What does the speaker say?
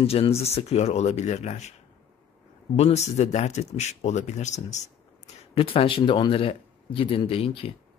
Canınızı sıkıyor olabilirler. Bunu size dert etmiş olabilirsiniz. Lütfen şimdi onlara gidin deyin ki,